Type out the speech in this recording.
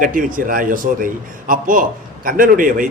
கட்டி வச்சிடறா யசோதை. அப்போ கண்ணனுடைய